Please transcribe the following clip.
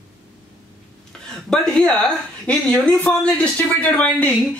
But here in uniformly distributed winding,